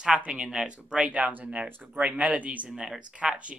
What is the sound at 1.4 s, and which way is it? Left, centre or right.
Speech, right.